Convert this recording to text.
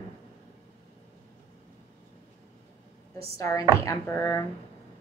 The Star and the Emperor.